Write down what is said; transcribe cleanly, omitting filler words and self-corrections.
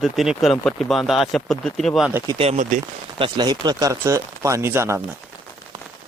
पद्धतीने कलमपट्टी बांधा, अशा पद्धतीने बांधा की त्यामध्ये कसल्याही प्रकारचं पाणी जाणार नाही.